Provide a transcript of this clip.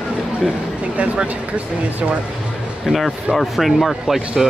Yeah. I think that's where Kristen used to work. And our friend Mark likes to